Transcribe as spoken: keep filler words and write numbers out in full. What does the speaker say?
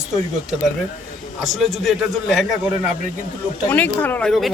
তৈরি করতে পারবেন। আসলে যদি এটা যদি লেহেঙ্গা করেন আপনি কিন্তু লুকটা অনেক ভালো লাগবে।